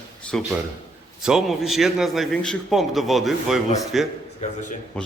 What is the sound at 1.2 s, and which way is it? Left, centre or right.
A man's voice, centre.